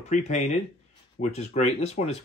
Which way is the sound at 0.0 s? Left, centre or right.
Left.